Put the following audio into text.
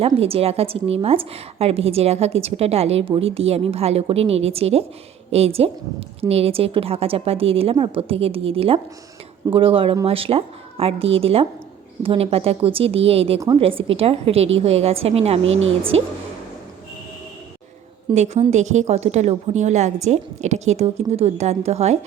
ভেজে রাখা চিংড়ি মাছ আর ভেজে রাখা কিছুটা ডালের বড়ি দিয়ে আমি ভালো করে নেড়ে চেড়ে, এই যে নেড়ে চেড়ে একটু ঢাকা চাপা দিয়ে দিলাম। আর উপর থেকে দিয়ে দিলাম গুঁড়ো গরম মশলা আর দিয়ে দিলাম ধনে পাতা কুচি। দিয়ে এই দেখুন রেসিপিটা রেডি হয়ে গেছে, আমি নামিয়ে নিয়েছি। দেখুন দেখে কতটা লোভনীয় লাগছে, এটা খেতেও কিন্তু দুর্দান্ত হয়।